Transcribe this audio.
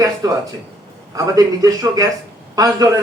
Gas তো আছে, আমাদের নিজস্ব গ্যাস $5।